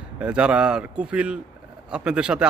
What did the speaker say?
যারা কফিল আপনাদের সাথে।